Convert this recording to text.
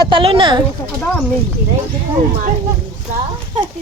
Talo na. Kadami.